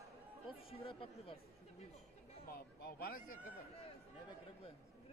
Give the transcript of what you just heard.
После ще играе пак при вас, ще го видиш. Ама албанец ли е, какъв е? Не бе, грък бе.